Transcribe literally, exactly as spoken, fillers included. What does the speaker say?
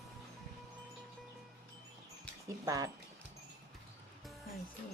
สิบบาท